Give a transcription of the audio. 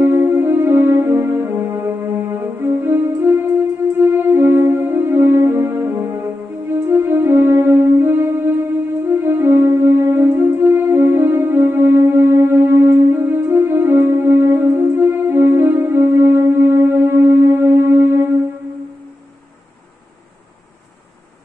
(no speech)